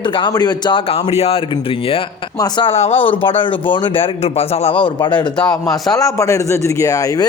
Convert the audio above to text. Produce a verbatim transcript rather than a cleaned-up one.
Comedy வச்சா காமெடியாக இருக்குன்றீங்க. மசாலாவாக ஒரு படம் எடுப்போம்னு டேரக்டர் மசாலாவாக ஒரு படம் எடுத்தா மசாலா படம் எடுத்து வச்சிருக்கியா? இவே.